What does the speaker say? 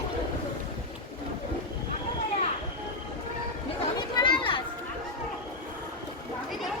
तुम्ही पळालास.